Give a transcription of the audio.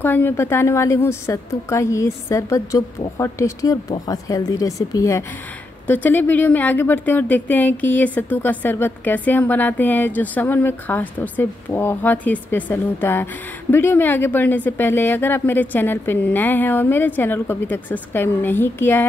आज मैं बताने वाली हूँ सत्तू का ये शरबत जो बहुत टेस्टी और बहुत हेल्दी रेसिपी है। तो चलिए वीडियो में आगे बढ़ते हैं और देखते हैं कि ये सत्तू का शरबत कैसे हम बनाते हैं, जो समर में ख़ास तौर से बहुत ही स्पेशल होता है। वीडियो में आगे बढ़ने से पहले अगर आप मेरे चैनल पर नए हैं और मेरे चैनल को अभी तक सब्सक्राइब नहीं किया है।